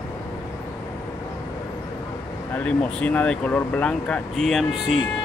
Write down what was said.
La limusina de color blanca GMC.